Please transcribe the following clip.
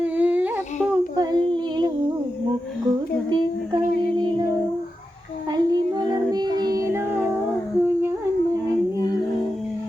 മുല്ലപ്പൂ പല്ലിലോ മുക്കുത്തി കവിളിലോ അല്ലിമലർമിഴിയിലോ ഞാൻ മയങ്ങി.